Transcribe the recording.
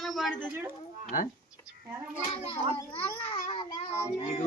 ఆ?